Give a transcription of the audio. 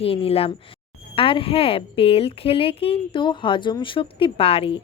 নিলাম। আর হ্যাঁ, বেল খেলে কিন্তু হজম শক্তি বাড়ে।